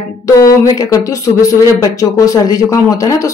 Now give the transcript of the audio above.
तो मैं क्या करती हूँ, सुबह सुबह जब बच्चों को सर्दी जुकाम होता है ना तो